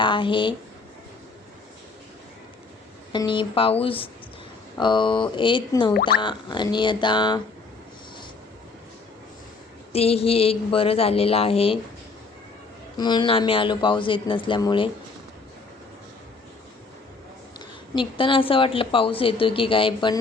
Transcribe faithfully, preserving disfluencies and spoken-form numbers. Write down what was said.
आहे. आणि पाऊस येत नव्हता आणि आता तेही एक बरं झालेलं आहे, म्हणून आम्ही आलो पाऊस येत नसल्यामुळे. निघताना असं वाटलं पाऊस येतो की काय, पण.